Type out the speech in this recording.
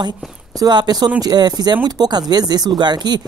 Se a pessoa não fizer muito poucas vezes esse lugar aqui,